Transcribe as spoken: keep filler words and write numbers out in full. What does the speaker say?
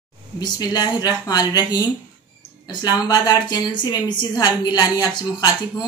बिस्मिल्लाहिर्रहमानिर्रहीम। Islamabad art channel से मैं मिसेस हारून गिलानी आपसे मुखातिब हूँ।